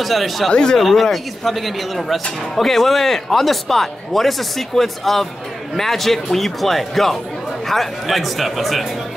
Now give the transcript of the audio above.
Knows how to shuffle, I think he's going to ruin our I think he's probably going to be a little rusty. Okay, wait, wait, wait. On the spot, what is the sequence of Magic when you play? Go. How, like, End step, that's it.